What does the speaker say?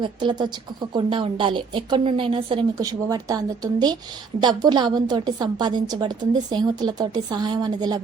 వ్యక్తులతో చిక్కుకోకుండా ఉండాలి. ఎక్కడి నుండైనా సరే మీకు శుభవార్త అందుతుంది. డబ్బు లాభంతో సంపాదించబడుతుంది. స్నేహితులతోటి సహాయం అనేది.